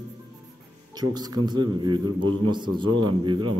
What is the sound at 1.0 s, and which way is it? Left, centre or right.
A man's voice, centre.